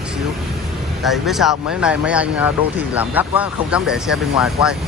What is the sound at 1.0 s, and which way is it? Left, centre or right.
Speech, centre.